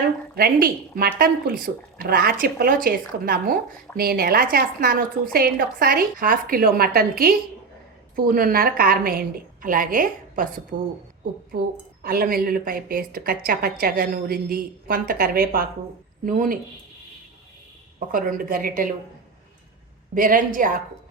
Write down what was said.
రండి, మటన్ పులుసు రాచిప్పలో చేసుకుందాము. నేను ఎలా చేస్తున్నానో చూసేయండి ఒకసారి. హాఫ్ కిలో మటన్కి స్పూనున్నర కారం వేయండి. అలాగే పసుపు, ఉప్పు, అల్లం వెల్లుల్లిపాయ పేస్ట్ కచ్చా పచ్చాగా నూరింది, కొంత కరివేపాకు, నూనె ఒక 2 గరిటెలు, బెరంజి ఆకు.